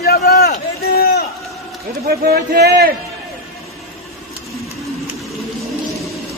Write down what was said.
야다! 레드! 레드 88 화이팅!